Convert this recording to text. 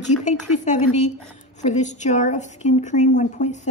You pay $2.70 for this jar of skin cream, 1.7.